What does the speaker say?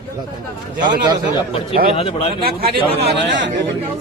450 पर्ची भी यहाँ से बढ़ा के।